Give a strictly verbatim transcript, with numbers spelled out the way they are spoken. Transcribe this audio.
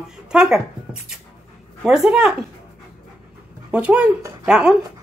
Tonka, where's it at? Which one? That one?